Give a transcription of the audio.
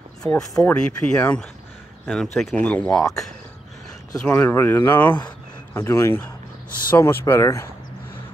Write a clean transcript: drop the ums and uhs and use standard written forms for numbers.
4:40 p.m. and I'm taking a little walk. Just want everybody to know I'm doing so much better.